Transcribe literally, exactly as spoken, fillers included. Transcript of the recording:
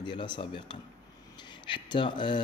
ديالها سابقا. حتى.